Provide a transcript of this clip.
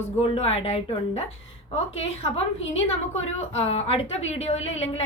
ഗോൾഡും add ആയിട്ടുണ്ട്. Okay, അപ്പം ഇനി നമുക്കൊരു അടുത്ത വീഡിയോയിൽ ഇല്ലെങ്കിൽ.